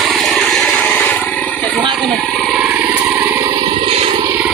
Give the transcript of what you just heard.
Chạy số 2 coi này.